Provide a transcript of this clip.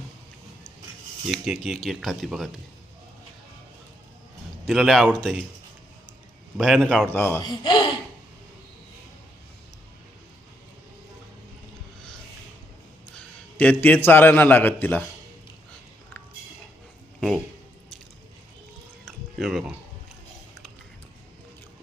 एक एक एक एक खाती बघा ती. तिला लय आवडतं हे, भयानक आवडतं. हा, ते ते चारायला लागत तिला. हो, हे बघा.